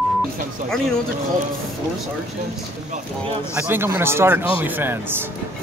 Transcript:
I don't even know what they're called. Force arches? I think I'm going to start an OnlyFans.